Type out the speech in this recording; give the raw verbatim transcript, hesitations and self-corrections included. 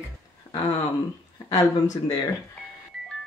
um, albums in there.